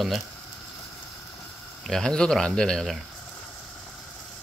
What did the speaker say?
네, 한 손으로 안 되네요, 잘.